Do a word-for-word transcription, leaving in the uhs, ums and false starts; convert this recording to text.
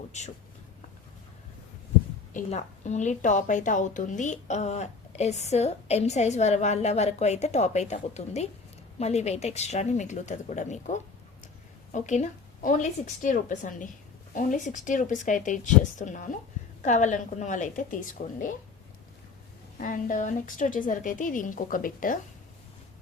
ఇలా only top అయితే అవుతుంది. S M size వాళ్ళ వరకు అయితే టాప్ అయితే అవుతుంది. మళ్ళీ ఇవైతే ఎక్స్ట్రాని మిగులుతుంది కూడా మీకు, ఓకేనా? Only sixty rupees అండి. ఓన్లీ సిక్స్టీ రూపీస్కి అయితే ఇచ్చేస్తున్నాను. కావాలనుకున్న వాళ్ళైతే తీసుకోండి. అండ్ నెక్స్ట్ వచ్చేసరికి అయితే ఇది ఇంకొక బిట్.